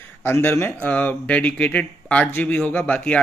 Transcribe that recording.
अंदर में dedicated 8 GB होगा, बाकी।